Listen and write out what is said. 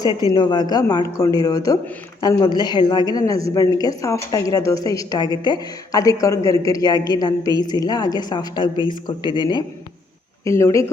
ತಿನ್ನುವಾಗ ಮಾಡ್ಕೊಂಡಿರೋದು. ನಾನು ಮೊದಲೇ ಹೇಳಿದಾಗೆ ನನ್ನ ಹಸ್ಬೆಂಡ್ಗೆ ಸಾಫ್ಟಾಗಿರೋ ದೋಸೆ ಇಷ್ಟ ಆಗುತ್ತೆ. ಅದಕ್ಕೆ ಅವ್ರು ಗರ್ಗರಿಯಾಗಿ ನಾನು ಬೇಯಿಸಿಲ್ಲ, ಹಾಗೆ ಸಾಫ್ಟಾಗಿ ಬೇಯಿಸ್ಕೊಟ್ಟಿದ್ದೀನಿ. ಇಲ್ಲಿ ನೋಡಿ.